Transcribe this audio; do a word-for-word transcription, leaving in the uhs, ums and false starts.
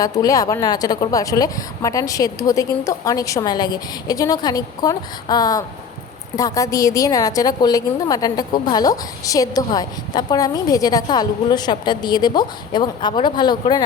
তুলে আবার নাড়াচাড়া করবো। আসলে মাটন সেদ্ধ হতে কিন্তু অনেক সময় লাগে, এজন্য খানিকক্ষণ ঢাকা দিয়ে দিয়ে নাড়াচাড়া করলে কিন্তু মাটনটা খুব ভালো সেদ্ধ হয়। তারপর আমি ভেজে রাখা আলুগুলো সবটা দিয়ে দেবো এবং আবারও ভালো করে।